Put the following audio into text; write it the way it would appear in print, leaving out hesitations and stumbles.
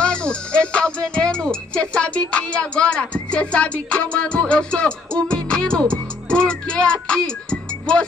Mano, esse é o veneno. Cê sabe que agora, cê sabe que eu, mano, eu sou o menino. Porque aqui você.